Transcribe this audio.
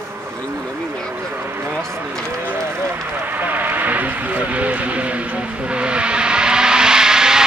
Není. No jasný. V každém případě bude následovat.